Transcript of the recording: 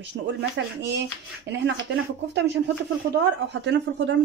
مش نقول مثلا إيه ان إحنا حطينا في الكفتة مش هنحط في الخضار، أو حطينا في الخضار.